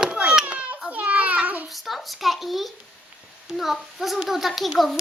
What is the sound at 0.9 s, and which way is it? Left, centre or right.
Child singing, right.